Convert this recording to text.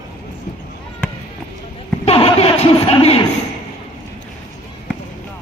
बहुत ही अच्छी सर्विस।